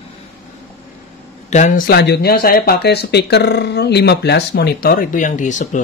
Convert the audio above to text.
Dan selanjutnya saya pakai speaker 15 monitor, itu yang di sebelah.